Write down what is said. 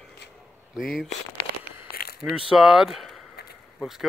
Leaves. New sod. Looks good.